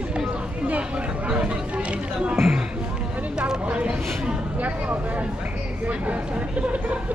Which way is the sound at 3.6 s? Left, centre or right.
Right.